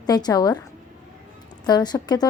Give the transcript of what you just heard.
त्याच्यावर. तर शक्यतो.